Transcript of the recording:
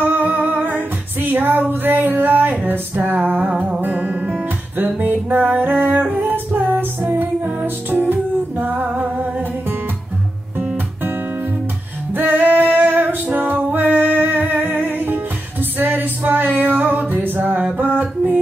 See how they light us down. The midnight air is blessing us tonight. There's no way to satisfy your desire but me.